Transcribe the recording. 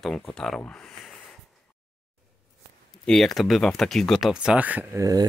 Tą kotarą. I jak to bywa w takich gotowcach,